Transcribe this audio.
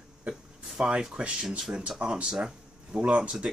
5 questions for them to answer. They've all answered it.